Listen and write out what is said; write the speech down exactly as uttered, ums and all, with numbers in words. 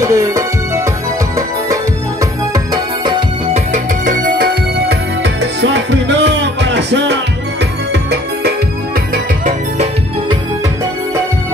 Sofre não, coração.